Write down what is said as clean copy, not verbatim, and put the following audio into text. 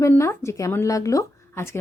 না যে কেমন লাগলো আজকে।